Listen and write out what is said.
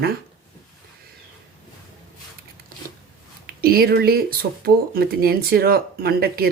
ಈರುಳ್ಳಿ, ಸೊಪ್ಪು ಮತ್ತು ನೆನೆಸಿರೋ ಮಂಡಕ್ಕಿ.